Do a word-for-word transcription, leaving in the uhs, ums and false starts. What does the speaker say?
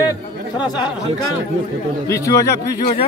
थोड़ा सा हल्का पीछे हो जा, पीछे हो जा।